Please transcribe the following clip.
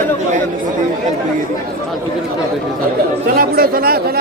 चला पुढे, चला चला.